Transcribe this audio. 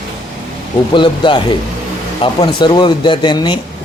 उपलब्ध आहे. आपण सर्व विद्यार्थ्यांनी.